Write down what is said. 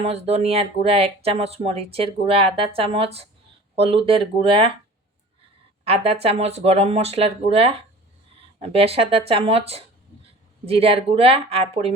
চামচ ধনিয়ার গুঁড়া, 1 চামচ মরিচের গুঁড়া, আধা চামচ হলুদের গুঁড়া, আধা চামচ গরম মশলার গুঁড়া, বেশ আধা চামচ জিরার গুঁড়া আর পরিমাণ।